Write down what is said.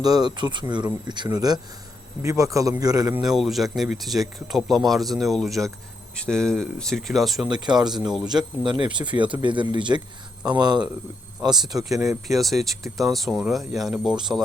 Tutmuyorum üçünü de. Bir bakalım, görelim ne olacak, ne bitecek, toplam arzı ne olacak, işte sirkülasyondaki arzı ne olacak. Bunların hepsi fiyatı belirleyecek. Ama ASI tokeni piyasaya çıktıktan sonra, yani borsalar